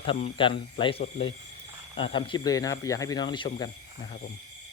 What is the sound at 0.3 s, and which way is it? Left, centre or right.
Speech, centre.